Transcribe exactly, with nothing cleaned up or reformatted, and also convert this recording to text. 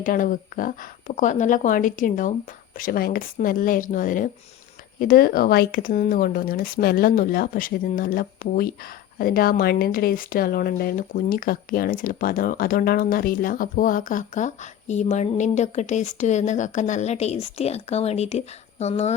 ആയിട്ടാണ് വെക്കുക. അപ്പോൾ നല്ല ക്വാണ്ടിറ്റി ഉണ്ടാവും. പക്ഷെ ഭയങ്കര സ്മെല്ലായിരുന്നു അതിന്. ഇത് വൈക്കത്ത് നിന്ന് കൊണ്ടുവന്നതാണ്. സ്മെല്ലൊന്നുമില്ല, പക്ഷേ ഇത് നല്ല പോയി അതിന്റെ ആ മണ്ണിന്റെ ടേസ്റ്റ് നല്ലോണം ഉണ്ടായിരുന്നു. കുഞ്ഞി കക്കയാണ്, ചിലപ്പോൾ അതോ അതുകൊണ്ടാണോന്നറിയില്ല. അപ്പോൾ ആ കക്ക ഈ മണ്ണിന്റെ ഒക്കെ ടേസ്റ്റ് വരുന്ന കക്ക നല്ല ടേസ്റ്റി ആക്കാൻ വേണ്ടിയിട്ട് നന്നായി.